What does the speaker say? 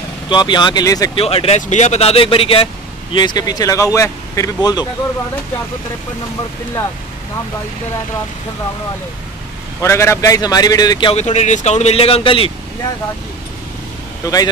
तो आप यहाँ के ले सकते हो। एड्रेस भैया बता दो एक बारी क्या है, ये इसके पीछे लगा हुआ है, फिर भी बोल दो। 453 नंबर पिल्ला, नाम राजेंद्र एंड रामकिशन रावण वाले। और अगर आप गाइस हमारी वीडियो देख के आओगे थोड़े डिस्काउंट मिल जाएगा अंकल जी। तो गाइस।